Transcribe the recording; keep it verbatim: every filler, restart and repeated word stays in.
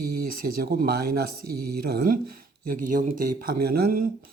세제곱 마이너스 일은 여기 영 대입하면은.